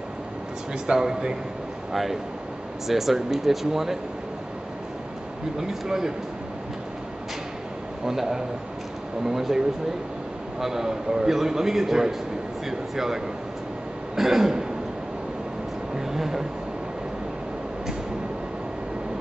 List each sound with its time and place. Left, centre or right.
0.8 s a man's voice: centre
1.9 s a man's voice: centre
5.6 s a man's voice: centre
8.0 s a man's voice: centre
10.6 s a man's voice: centre
14.1 s throat clearing: centre
16.1 s a man's voice: centre